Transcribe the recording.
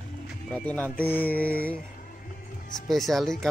Berarti nanti spesialis.